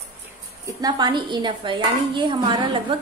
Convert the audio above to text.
इतना पानी इनफ है, यानी ये हमारा लगभग